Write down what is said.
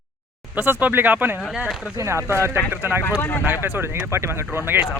तसंच पब्लिक आपण आहे ना ट्रॅक्टरची ना, आता ट्रॅक्टरचं नागर सोडतो, नागर काय सोडायचं, इकडे पाठीमागे ड्रोन घ्यायचा.